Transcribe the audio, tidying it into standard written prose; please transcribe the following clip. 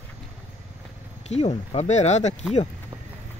Aqui, ó, pra beirada aqui, ó.